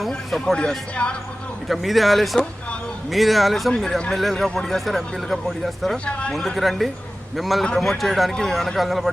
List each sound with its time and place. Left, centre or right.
0.3 s speech: centre
1.6 s speech: centre
6.1 s speech: centre
6.3 s speech: centre
7.6 s speech: centre
7.9 s speech: centre